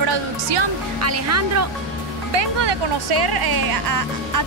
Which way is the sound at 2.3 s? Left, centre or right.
Right.